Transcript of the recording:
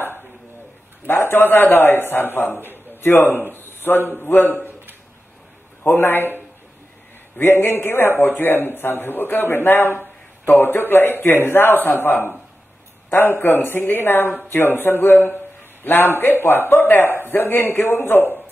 Đã cho ra đời sản phẩm Trường Xuân Vương. Hôm nay, Viện Nghiên cứu Y học Cổ truyền Sản phẩm Hữu cơ Việt Nam tổ chức lễ chuyển giao sản phẩm tăng cường sinh lý nam Trường Xuân Vương, làm kết quả tốt đẹp giữa nghiên cứu ứng dụng.